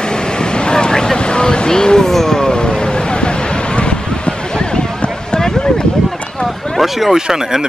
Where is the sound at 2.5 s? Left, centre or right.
Left.